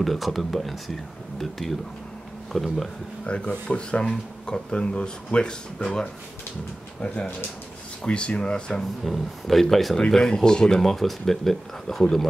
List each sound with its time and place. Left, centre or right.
0.0 s speech: centre
3.3 s speech: left
8.0 s speech: left
9.0 s speech: centre